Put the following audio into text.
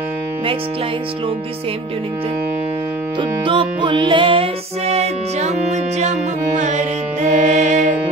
نیکسٹ لائن شلوک دی سیم ٹیوننگ تے۔ تدھوں بھلے سے جم جم مردے۔